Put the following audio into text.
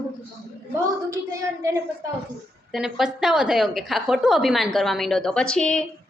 બહુ દુઃખી થયો અને તેને પસ્તાવો થયો. તેને પસ્તાવો થયો કે ખોટું અભિમાન કરવા માંડ્યો હતો. પછી?